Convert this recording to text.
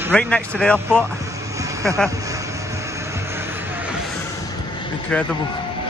Right next to the airport. Incredible.